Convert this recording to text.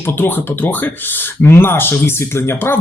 Потрохи-потрохи наше висвітлення правди.